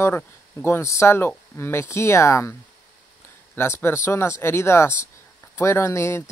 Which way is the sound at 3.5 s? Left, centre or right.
Left.